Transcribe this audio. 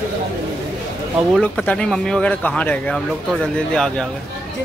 और वो लोग पता नहीं मम्मी वगैरह कहाँ रह गए, हम लोग तो जल्दी जल्दी आगे आ गए।